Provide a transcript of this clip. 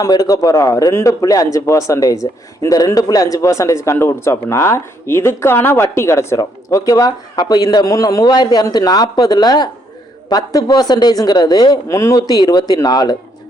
நம்ம எடுக்க போகிறோம்? 2.5%. இந்த 2.5% கண்டுபிடிச்சோம் அப்படின்னா இதுக்கான வட்டி கிடச்சிரும். ஓகேவா? அப்போ இந்த 3240இல் 10%ங்கிறது 324.